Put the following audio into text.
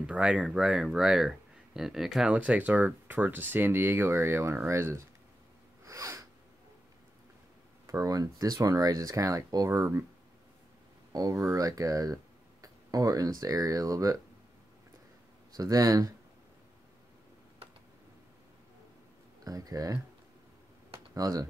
Brighter and brighter and brighter. And it kind of looks like it's over towards the San Diego area when it rises. For when this one rises, it's kind of like over like a, over in this area a little bit. So then, okay. Now listen.